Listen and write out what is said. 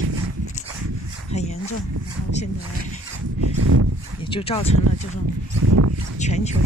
很严重，然后现在也就造成了这种全球。